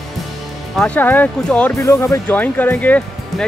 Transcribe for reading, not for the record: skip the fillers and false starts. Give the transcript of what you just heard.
आशा है कुछ और भी लोग हमें ज्वाइन करेंगे।